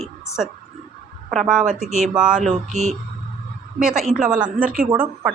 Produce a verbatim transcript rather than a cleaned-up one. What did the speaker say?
సత్ ప్రభావతికి, బాలుకి, మిగతా ఇంట్లో వాళ్ళందరికీ కూడా.